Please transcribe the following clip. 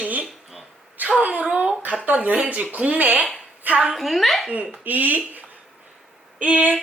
처음으로 갔던 여행지 국내. 3, 국내? 2, 1.